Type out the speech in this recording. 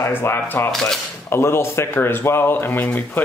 Laptop, but a little thicker as well. And when we put